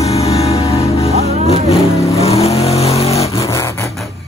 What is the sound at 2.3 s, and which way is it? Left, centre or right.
Vehicle, left.